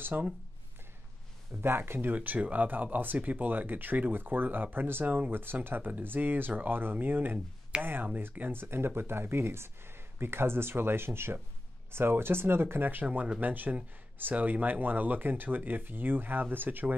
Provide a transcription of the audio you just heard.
That can do it too. I'll see people that get treated with prednisone with some type of disease or autoimmune, and bam, they end up with diabetes because of this relationship. So it's just another connection I wanted to mention. So you might want to look into it if you have the situation.